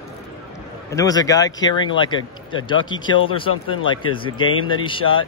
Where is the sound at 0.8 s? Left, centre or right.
Centre.